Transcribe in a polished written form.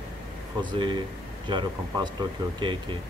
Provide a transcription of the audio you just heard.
For the Gyrocompass Tokyo Keiki.